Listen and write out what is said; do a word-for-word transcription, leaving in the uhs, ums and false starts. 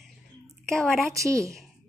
Cái qua đó chi?